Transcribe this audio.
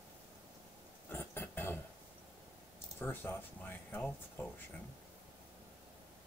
First off, my health potion.